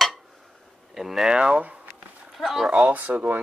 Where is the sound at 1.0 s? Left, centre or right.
Centre.